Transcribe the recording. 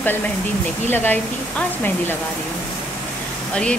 कल मेहंदी नहीं लगाई थी, आज मेहंदी लगा रही हूँ। और ये।